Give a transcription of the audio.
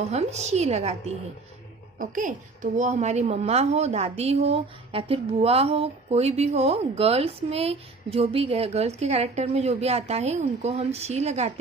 हम शी लगाती है। ओके, तो वो हमारी मम्मा हो, दादी हो या फिर बुआ हो, कोई भी हो, गर्ल्स में जो भी, गर्ल्स के कैरेक्टर में जो भी आता है उनको हम शी लगाते।